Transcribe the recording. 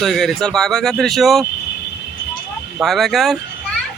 घरी. चल, bye bye कर त्रिशू, बाय बाय कर.